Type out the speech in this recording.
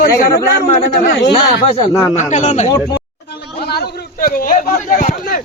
11 player মানে না, ফয়সাল। না না।